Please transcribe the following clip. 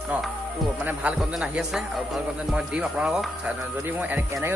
ন। তো মানে ভাল কণ্টেণ্ট আহি আছে আৰু ভাল কণ্টেণ্ট মই দিম আপোনালোকক। যদি মই এনেকৈ।